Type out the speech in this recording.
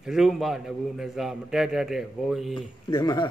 ဘယ်သူမှနဘူးနစားမတက်တတ်တဲ့ဘုန်းကြီး ဒီမှာ။